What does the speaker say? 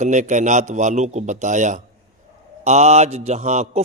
ने कायनात वालों को बताया, आज जहां।